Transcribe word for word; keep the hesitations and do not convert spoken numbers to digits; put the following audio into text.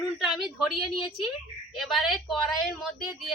উনুনটা আমি ধরিয়ে নিয়েছি। এবারে কড়াইয়ের মধ্যে দিয়ে।